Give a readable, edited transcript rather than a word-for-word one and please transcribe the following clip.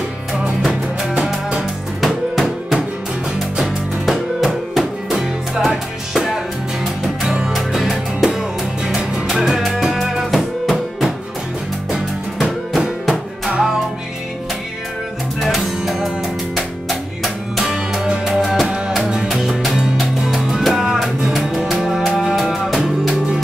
From the past. Feels like you're shattered, covered in broken glass. And I'll be here the next time you crash. Ooh, la, da, da.